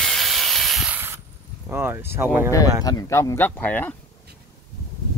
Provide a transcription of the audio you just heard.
Rồi xong rồi các bạn. Thành công rất khỏe.